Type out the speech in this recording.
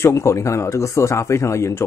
胸口，你看到没有？这个色差非常的严重。